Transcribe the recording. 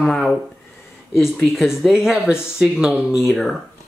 Out is because they have a signal meter.